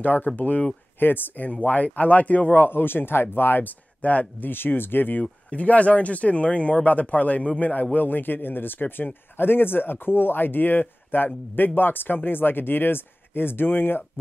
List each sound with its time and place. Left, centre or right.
0.0 s speech: left
4.0 s speech: left
4.5 s speech: left
5.2 s speech: left